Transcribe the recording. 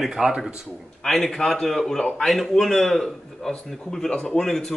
Eine Karte gezogen. Eine Karte oder auch eine Urne, eine Kugel wird aus einer Urne gezogen.